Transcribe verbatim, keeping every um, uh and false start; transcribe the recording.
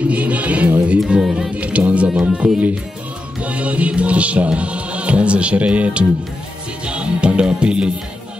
Na hivyo tutaanza mamkuli, kisha tuanze sherehe yetu upande wa pili.